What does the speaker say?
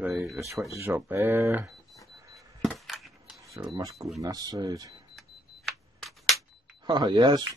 Right, the switch is up there. So it must go on this side. Oh yes.